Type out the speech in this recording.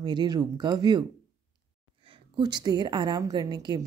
मेरे रूम का व्यू। कुछ देर आराम करने के।